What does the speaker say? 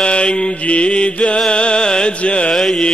Gideceğim.